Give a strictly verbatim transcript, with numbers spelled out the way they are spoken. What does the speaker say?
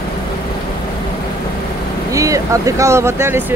І отдыхала в отелі.